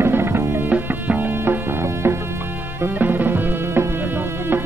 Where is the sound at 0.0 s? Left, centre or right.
Right.